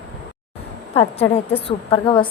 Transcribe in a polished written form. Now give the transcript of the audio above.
పచ్చడి అయితే సూపర్గా వస్తుంది.